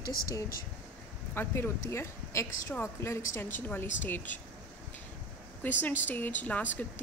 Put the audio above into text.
Stage और फिर होती है extra ocular extension वाली stage. Quiescent stage last करती।